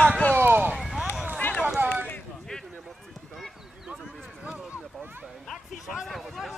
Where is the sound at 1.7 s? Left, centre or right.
Centre.